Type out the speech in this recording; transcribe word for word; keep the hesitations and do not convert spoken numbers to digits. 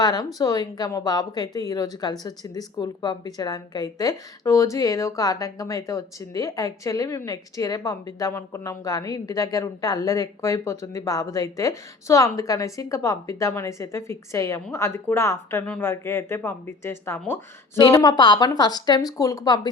వారం. సో ఇంకా మా బాబుకైతే ఈరోజు కలిసి వచ్చింది స్కూల్కి పంపించడానికి అయితే. రోజు ఏదో ఒక ఆటంకం అయితే వచ్చింది. యాక్చువల్లీ మేము నెక్స్ట్ ఇయరే పంపిద్దాం అనుకున్నాం, కానీ ఇంటి దగ్గర ఉంటే అల్లరి ఎక్కువైపోతుంది బాబుదైతే. సో అందుకనేసి ఇంకా పంపిద్దాం అనేసి అయితే ఫిక్స్ అయ్యాము. అది కూడా ఆఫ్టర్నూన్ వరకే అయితే పంపించేస్తాము. నేను మా పాపను ఫస్ట్ టైం స్కూల్కి పంపి.